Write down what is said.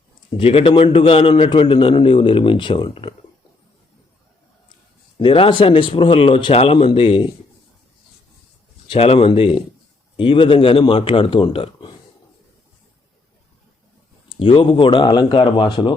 జిగటమంటుగానున్నటువంటి నన్ను నీవు నిర్మించావు అంటున్నాడు. నిరాశ నిస్పృహల్లో చాలామంది ఈ విధంగానే మాట్లాడుతూ ఉంటారు. యోబు కూడా అలంకార భాషలో.